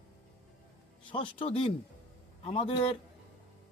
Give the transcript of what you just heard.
ষষ্ঠ দিন আমাদের।